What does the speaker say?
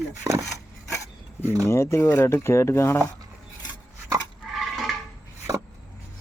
நேற்றுக்கு ஒரு ரேட்டு கேட்டுக்காங்கடா.